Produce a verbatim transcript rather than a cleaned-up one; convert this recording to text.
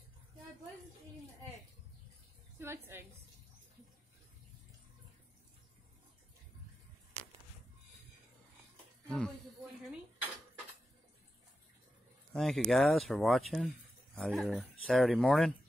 Yeah, Blaze is eating the egg. He likes eggs. Hmm. You hear me? Thank you guys for watching out of your Saturday morning.